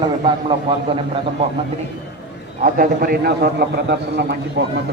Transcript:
విభాగంలో పాల్గొనే ప్రథమ బహుమతిని, ఆ తదుపరి ఎన్నో చోట్ల ప్రదర్శనలో మంచి బహుమతులు.